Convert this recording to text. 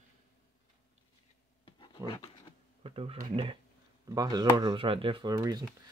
Put those right there. The boss's order was right there for a reason.